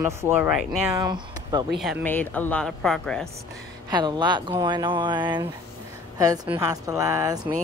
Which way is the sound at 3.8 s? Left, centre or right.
Centre.